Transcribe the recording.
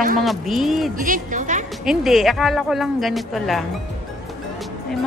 Ang mga beads. You didn't know that? Hindi, akala ko lang ganito lang. May